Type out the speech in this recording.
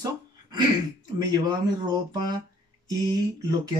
Me llevaba mi ropa y lo que